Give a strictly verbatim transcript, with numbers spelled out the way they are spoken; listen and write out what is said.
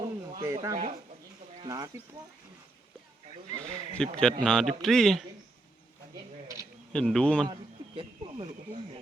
เตะตาม หนาสิบ สิบเจ็ดหนาดิบตรี เห็นดูมัน สิบเจ็ดไม่รู้.